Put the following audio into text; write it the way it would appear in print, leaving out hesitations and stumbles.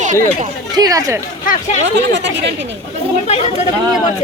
ঠিক আছে।